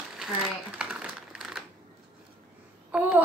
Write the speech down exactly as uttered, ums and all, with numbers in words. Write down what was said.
All right. Oh.